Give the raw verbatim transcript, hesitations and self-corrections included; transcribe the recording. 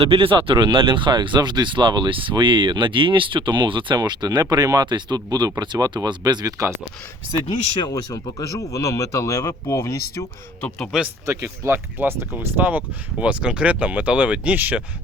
Стабілізатори на Лінхаях завжди славились своєю надійністю, тому за це можете не перейматись, тут буде працювати у вас безвідказно. Все дніще, ось вам покажу, воно металеве повністю, тобто без таких пластикових вставок, у вас конкретно металеве дніще.